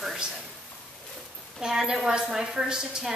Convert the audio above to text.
Person. And it was my first attempt.